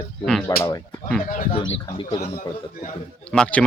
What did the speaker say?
दोन्ही बडाव आहे. दोन्ही खांदी कडून पळतात कुठून. मागची.